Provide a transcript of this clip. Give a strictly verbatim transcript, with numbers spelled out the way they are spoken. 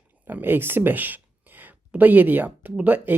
Tamam, eksi beş. Bu da yedi yaptı. Bu da